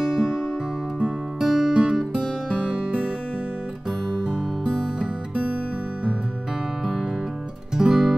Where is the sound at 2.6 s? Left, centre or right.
Right.